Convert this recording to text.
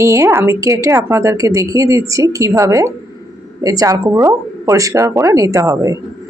নিয়ে আমি কেটে আপনাদেরকে দেখিয়ে দিচ্ছি কিভাবে এই চাল কুমড়ো পরিষ্কার করে নিতে হবে।